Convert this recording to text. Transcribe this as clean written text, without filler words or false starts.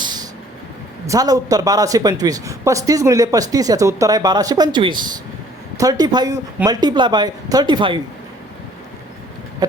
झालं उत्तर 1225. 35 गुणिले 35, याचं उत्तर आहे 1225. 35 multiply by 35.